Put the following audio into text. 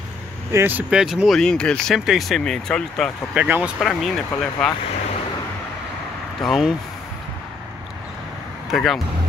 Esse pé de moringa, ele sempre tem semente. Olha o tanto, vou pegar umas pra mim, né, pra levar. Então, pegar um.